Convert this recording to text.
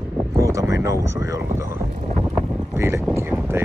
Muutamia nousuja ollut tuohon pilkkiin, mutta ei.